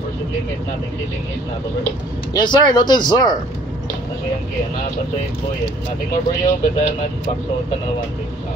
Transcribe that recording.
Limit, nothing exceeding 8 knot, over. Yes, sir. Noted, sir. Tango Yankee, not Boyet. Nothing more for you, but very much back to Channel 16.